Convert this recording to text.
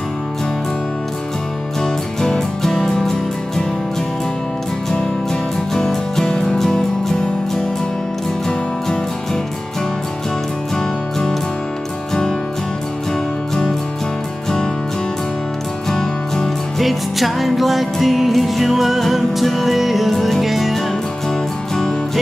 It's times like these you learn to live again.